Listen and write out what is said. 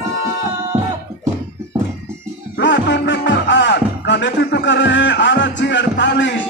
Platoon number 8 का नेतृत्व कर रहे हैं आरक्षी 48।